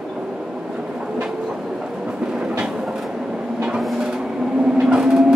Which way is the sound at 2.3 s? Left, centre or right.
Centre.